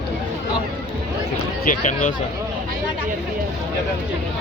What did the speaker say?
Canvas.